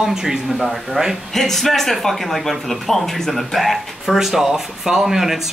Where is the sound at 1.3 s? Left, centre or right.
Centre.